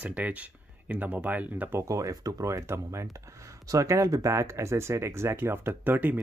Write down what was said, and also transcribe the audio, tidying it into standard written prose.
In the mobile, in the Poco F2 Pro at the moment. So again, I'll be back, as I said, exactly after 30 minutes.